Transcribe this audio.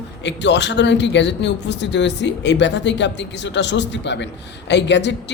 একটি অসাধারণ একটি গ্যাজেট নিয়ে উপস্থিত হয়েছি। এই ব্যথা থেকে আপনি কিছুটা স্বস্তি পাবেন। এই গ্যাজেটটি।